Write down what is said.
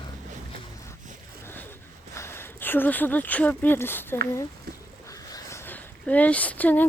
Şurası da çöp yeri sitenin. Ve sitenin